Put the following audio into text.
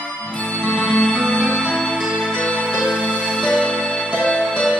(no speech)